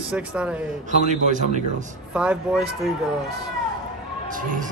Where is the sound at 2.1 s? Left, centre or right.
Centre.